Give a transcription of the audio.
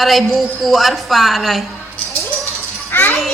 อะไร Buku Arfa อะไร.